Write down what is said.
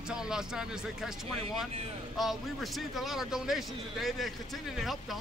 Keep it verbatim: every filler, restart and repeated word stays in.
Los Angeles at Catch twenty-one. Uh, we received a lot of donations today. They continue to help the